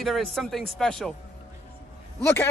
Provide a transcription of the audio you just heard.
There is something special. Look at